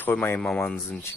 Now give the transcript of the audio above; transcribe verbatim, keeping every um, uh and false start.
Koymayın mamanızın içine.